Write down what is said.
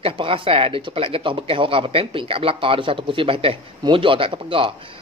Bekas perasaan ada coklat getah bekas orang bertemping kat belakang ada satu kursi batas. Moja tak terpegang.